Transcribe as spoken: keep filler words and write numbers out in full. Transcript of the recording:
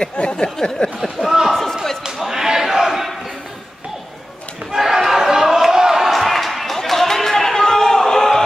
Så skojspel.